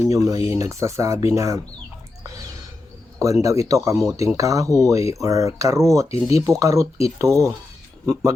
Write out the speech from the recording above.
May nagsasabi na kuwan daw ito, kamuting kahoy or karot. Hindi po karot ito.